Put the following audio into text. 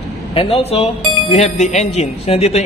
And also, we have the engine. So nandito yung